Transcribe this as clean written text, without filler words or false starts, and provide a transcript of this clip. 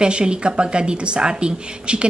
Especially kapag ka dito sa ating chicken.